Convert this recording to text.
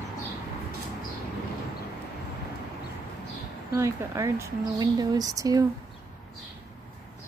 I like the arch and the windows too.